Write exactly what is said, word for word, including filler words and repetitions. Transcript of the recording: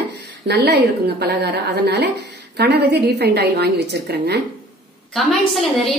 நல்லா இருக்குங்க பலகாரம். அதனால கணபதி ரீஃபைண்ட் ஆயில் வாங்கி வச்சிருக்கிறேங்க. கமெண்ட்ஸ்ல நிறைய.